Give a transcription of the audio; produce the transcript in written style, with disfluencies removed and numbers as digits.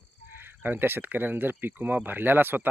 कारण त्या शेतकऱ्यांनी जर पीक विमा भरलेला स्वतः.